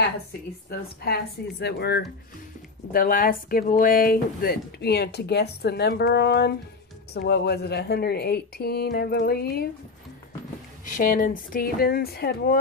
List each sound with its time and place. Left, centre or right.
0.7 s speech: left
10.9 s speech: left